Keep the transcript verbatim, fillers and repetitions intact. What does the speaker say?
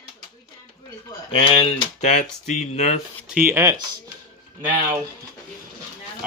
And that's the Nerf T S. Now,